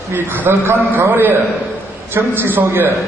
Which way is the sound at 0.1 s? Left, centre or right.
Right.